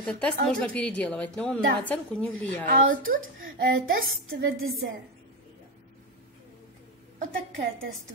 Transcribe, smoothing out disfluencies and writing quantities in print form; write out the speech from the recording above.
Этот тест можно переделывать, но он на оценку не влияет. А отут тест ВДЗ. Отаке тест.